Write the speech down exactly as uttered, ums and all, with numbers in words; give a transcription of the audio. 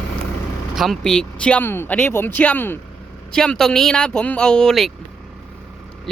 ทำปีกเชื่อม อันนี้ผมเชื่อมเชื่อมตรงนี้นะ ผมเอาเหล็ก